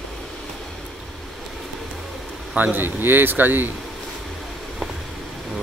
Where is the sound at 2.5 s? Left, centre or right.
Right.